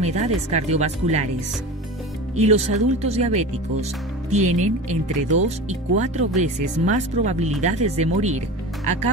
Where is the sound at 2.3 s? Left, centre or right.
Centre.